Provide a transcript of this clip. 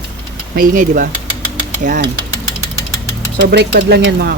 Maingay, di ba? Ayan. So, brake pad lang yan mga.